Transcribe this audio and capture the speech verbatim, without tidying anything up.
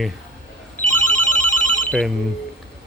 เป็น